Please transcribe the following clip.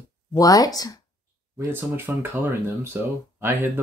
What? We had so much fun coloring them, so I hid them.